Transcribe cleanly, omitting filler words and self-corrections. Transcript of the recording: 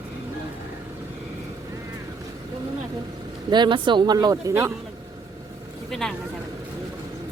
เดินมาส่งฮอดรถนี่เนาะ ที่ไปนั่งกันใช่ไหม